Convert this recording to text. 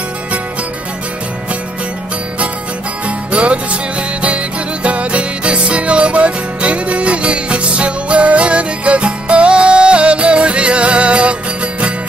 Ad siɣin igerdan i d-issiɣman, ini yessiɣwan kan, a lawliya.